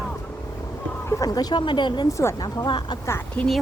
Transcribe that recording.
พี่ฝนก็ชอบมาเดินเล่นสวนนะ เพราะว่าอากาศที่นี่